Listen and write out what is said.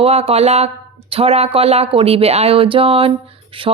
কলা ছড়া কলা করিবে আয়োজন।